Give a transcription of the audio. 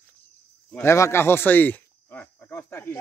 Leva a carroça aí. A carroça tá aqui.